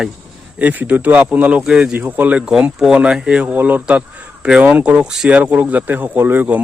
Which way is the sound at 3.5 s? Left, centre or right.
Right.